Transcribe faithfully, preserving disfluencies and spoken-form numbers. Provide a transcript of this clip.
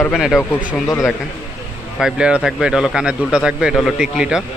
পারবেন, এটাও খুব সুন্দর দেখেন, ফাইভ লেয়ার থাকবে। এটা হলো কানের দুলটা থাকবে, এটা হলো টিকলিটা।